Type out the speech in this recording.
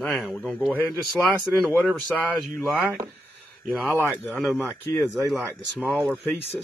Now, we're going to go ahead and just slice it into whatever size you like. You know, I know my kids, they like the smaller pieces.